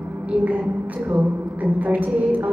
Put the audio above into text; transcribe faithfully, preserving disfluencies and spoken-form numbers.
Ian and thirty-eight.